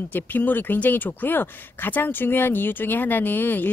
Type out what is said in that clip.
이제 빗물이 굉장히 좋고요. 가장 중요한 이유 중에 하나는.